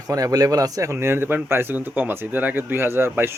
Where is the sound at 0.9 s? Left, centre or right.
Right.